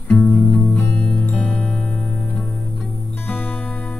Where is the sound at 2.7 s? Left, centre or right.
Centre.